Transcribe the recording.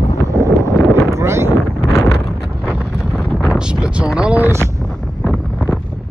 In grey, split tone alloys.